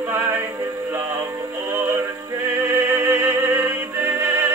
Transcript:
By his love o'ershaded.